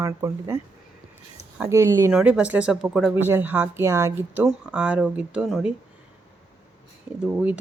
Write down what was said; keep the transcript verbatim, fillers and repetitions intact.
ಮಾಡಿಕೊಂಡಿದೆ. ಹಾಗೆ ಇಲ್ಲಿ ನೋಡಿ, ಬಸಳೆ ಸೊಪ್ಪು ಕೂಡ ವಿಷಲ್ ಹಾಕಿ ಆಗಿತ್ತು, ಆರೋಗಿತ್ತು ನೋಡಿ. ಇದು ಈ.